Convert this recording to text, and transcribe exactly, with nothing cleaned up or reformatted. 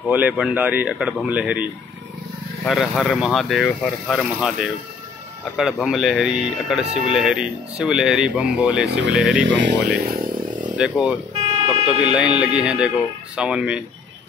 भोले भंडारी अकड़ भम लहरी, हर हर महादेव हर हर महादेव। अकड़ भम लहरी अकड़ शिव लहरी, शिव लहरी बम बोले, शिव लहरी बम बोले। देखो भक्तों की लाइन लगी है, देखो सावन में।